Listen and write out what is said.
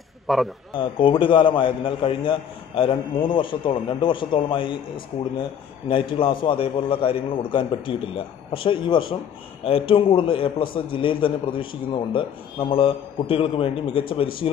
പറഞ്ഞു. കോവിഡ് കാലമായതിനാൽ കഴിഞ്ഞ 3 വർഷത്തോളം 2 വർഷത്തോളമായി സ്കൂളിന് നൈറ്റ് ക്ലാസ്സോ അതേപോലുള്ള കാര്യങ്ങളും കൊടുക്കാൻ പറ്റിയിട്ടില്ല. പക്ഷേ ഈ വർഷം ഏറ്റവും കൂടുതൽ A+ ജില്ലയിൽ തന്നെ പ്രതീക്ഷിക്കുന്നതുകൊണ്ട് നമ്മൾ കുട്ടികൾക്ക് വേണ്ടി മികച്ച പരിശീലനം.